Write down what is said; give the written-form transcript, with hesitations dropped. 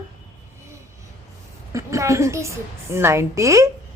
96. 90.